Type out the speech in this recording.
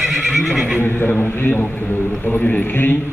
Donc, il est allongé, donc le produit est gris.